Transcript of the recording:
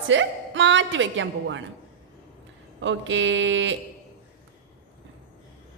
മാറ്റി വെക്കാൻ പോവാണ്. ഓക്കേ.